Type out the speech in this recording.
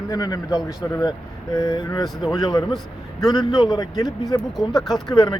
En önemli dalgıçları ve üniversitede hocalarımız gönüllü olarak gelip bize bu konuda katkı vermek.